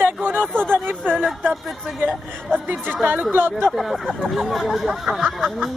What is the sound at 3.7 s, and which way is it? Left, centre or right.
Speech, centre.